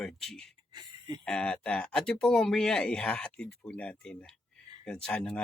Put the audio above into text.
G. At yun po mamaya, ihahatid po natin. Yun, sana nga.